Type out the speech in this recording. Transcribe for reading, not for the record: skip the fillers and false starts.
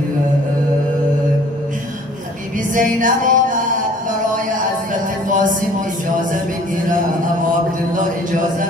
بی‌بی زینب آمد برای حضرت قاسم اجازه بگیره، ابا عبدالله اجازه.